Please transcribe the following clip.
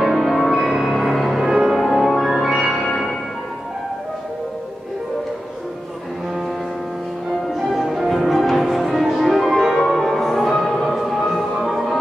(no speech)